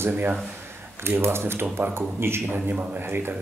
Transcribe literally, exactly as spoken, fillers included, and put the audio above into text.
Územia, kde vlastne v tom parku nič iné nemáme. Hej, tak.